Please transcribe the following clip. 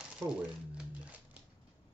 Cohen.